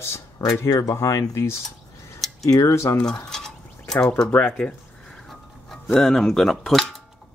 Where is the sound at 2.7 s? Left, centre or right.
Left.